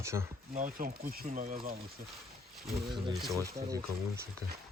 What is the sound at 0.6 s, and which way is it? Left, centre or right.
Speech, right.